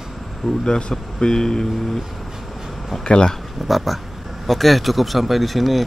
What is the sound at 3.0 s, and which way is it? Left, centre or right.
Speech, left.